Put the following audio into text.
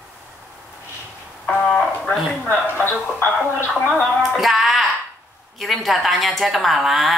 Oh, berarti Mbak, masuk aku harus ke Malang atau? Enggak, kirim datanya aja ke Malang.